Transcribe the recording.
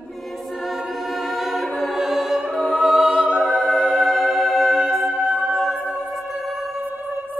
Miserere.